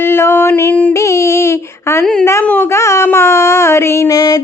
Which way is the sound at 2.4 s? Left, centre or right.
Left.